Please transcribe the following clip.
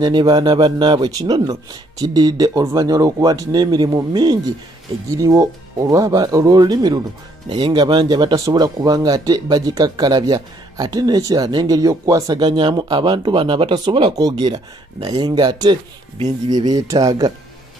Ne baana bannaabwe. Kino nno kiddiridde oluvannyuma lw'okuba nti n'emirimu mingi egiriwo olw'olulimi luno, naye nga bangi abatasobola kuba nga ate bagikakkalabya. Ate n'ekirala, n'engeri y'okukwasaganyaamu abantu bano abatasobola kwogera, naye ng'ate bingi bye beetaaga.